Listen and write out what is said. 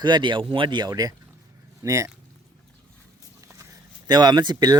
เครือเดียวหัวเดียวเด้ เนี่ย แต่ว่ามันสิเป็น